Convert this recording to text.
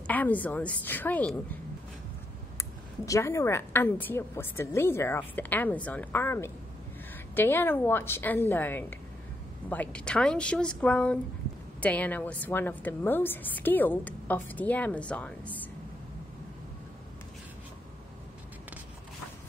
Amazons train. General Antiope was the leader of the Amazon army. Diana watched and learned. By the time she was grown, Diana was one of the most skilled of the Amazons.